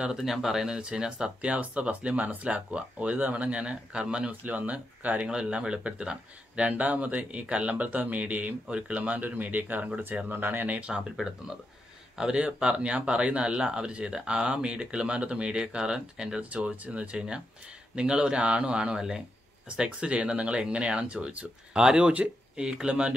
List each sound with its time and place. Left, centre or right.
0.0 s speech: centre
4.5 s speech: right
12.2 s speech: centre
16.4 s speech: right